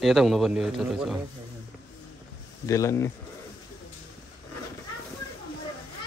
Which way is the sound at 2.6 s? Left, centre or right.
Centre.